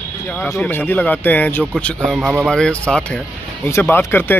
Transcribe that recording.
यहाँ जो मेहंदी लगाते हैं, जो कुछ हम हमारे साथ हैं, उनसे बात करते हैं।